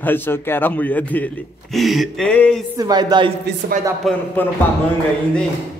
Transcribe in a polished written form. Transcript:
Achou que era a mulher dele. Ei, isso vai dar pano pra manga ainda, hein?